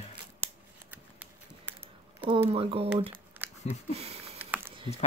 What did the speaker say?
Oh my god. He's